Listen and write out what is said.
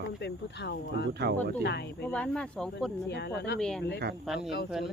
มันเป็นผู้เฒ่า เป็นผู้เฒ่าว่าติ ตายไป เพราะว่ามันมาสองคนนะ ทั้งพ่อทั้งแม่นะ ครับ ฝันเห็นเพิ่น